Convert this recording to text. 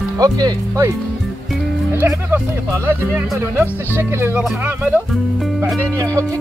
Okay طيب، اللعبة بسيطة، لازم يعملوا نفس الشكل اللي راح اعمله، بعدين.